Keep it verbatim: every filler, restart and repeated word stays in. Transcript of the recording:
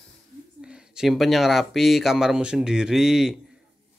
Simpen yang rapi, kamarmu sendiri.